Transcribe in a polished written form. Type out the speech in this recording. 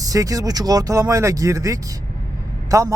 8.5 ortalamayla girdik. Tam.